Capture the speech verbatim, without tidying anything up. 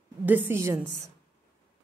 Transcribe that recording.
Decisions.